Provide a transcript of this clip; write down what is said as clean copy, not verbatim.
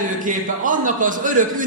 Előképe annak az örök.